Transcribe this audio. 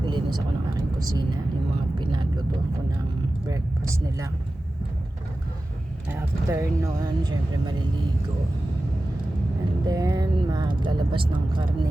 Linis ako ng aking kusina, yung mga pinaglutuan ko ng breakfast nila. After nun, syempre maliligo. And then, maglalabas ng karne.